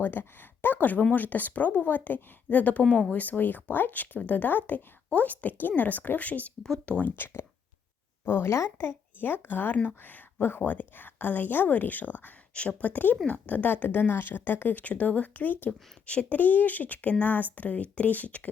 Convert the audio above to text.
Також ви можете спробувати за допомогою своїх пальчиків додати ось такі не розкрившись бутончики. Погляньте, як гарно виходить. Але я вирішила, що потрібно додати до наших таких чудових квітів ще трішечки настрою, трішечки.